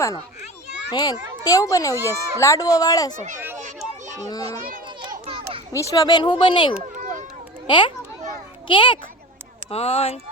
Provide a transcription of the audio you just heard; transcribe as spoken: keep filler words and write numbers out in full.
હે, તેવું બનાવ્યું? યસ, લાડવો વાળે છો. હમ વિશ્વાબેન, હું બનાવ્યું? હે, કેક? હા.